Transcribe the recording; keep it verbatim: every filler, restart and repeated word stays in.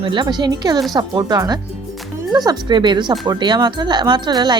പക്ഷേ എനിക്കതൊരു സപ്പോർട്ടാണ്. ഒന്ന് സബ്സ്ക്രൈബ് ചെയ്ത് സപ്പോർട്ട് ചെയ്യുക. മാത്രമല്ല മാത്രമല്ല.